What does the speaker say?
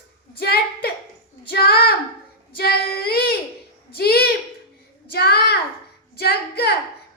Jet, jam, jelly, jeep, jar, jug.